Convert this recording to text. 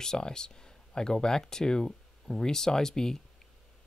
Size. I go back to resize B.